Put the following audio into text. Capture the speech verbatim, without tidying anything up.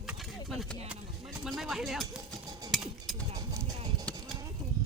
มัน มันไม่ไหวแล้ว